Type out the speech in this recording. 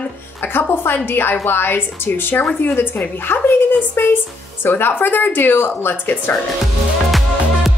A couple fun DIYs to share with you that's gonna be happening in this space. So without further ado, let's get started.